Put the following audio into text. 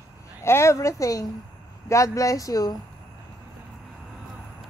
Everything. God bless you.